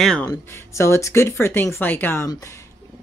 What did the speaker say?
So it's good for things like